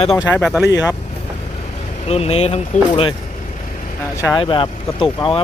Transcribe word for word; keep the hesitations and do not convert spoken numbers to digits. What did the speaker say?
ไม่ต้องใช้แบตเตอรี่ครับ รุ่นนี้ทั้งคู่เลย ใช้แบบกระตุกเอาครับ